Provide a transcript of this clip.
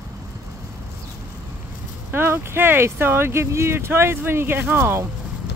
Okay, so I'll give you your toys when you get home.